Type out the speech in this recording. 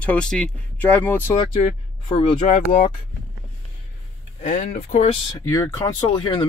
Toasty, drive mode selector, four-wheel drive lock, and of course your console here in the